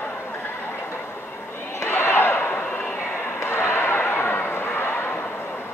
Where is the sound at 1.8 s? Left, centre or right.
Left.